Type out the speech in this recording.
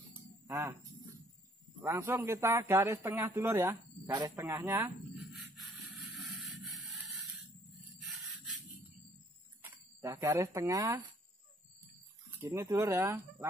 Nah, langsung kita garis tengah dulur ya. Garis tengahnya. Nah, garis tengah gini dulur ya.